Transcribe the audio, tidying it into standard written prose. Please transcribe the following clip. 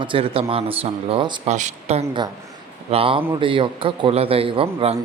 రామచరితమానసంలో స్పష్టంగా రాముడి యొక్క కులదైవం.